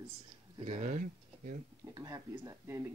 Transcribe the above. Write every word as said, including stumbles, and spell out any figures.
Because uh, Yeah. Make him happy is not didn't make.